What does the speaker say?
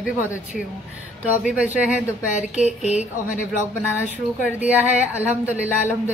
भी बहुत अच्छी हूँ। तो अभी बज रहे हैं दोपहर के 1 और मैंने ब्लॉग बनाना शुरू कर दिया है। अल्हम्दुलिल्लाह।